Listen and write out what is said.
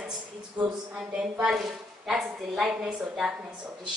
It goes, and then value, that is the lightness or darkness of the.